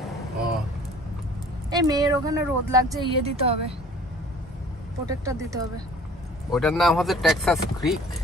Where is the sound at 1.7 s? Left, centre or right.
Centre.